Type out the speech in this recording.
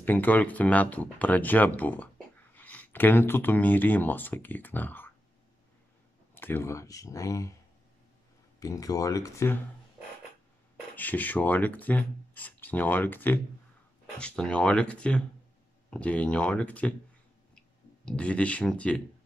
15 metų pradžia buvo. Kelintų tu mirimo, sakyk, nach. Tai va, žinai, 15, 16, 17, 18, 19, 20.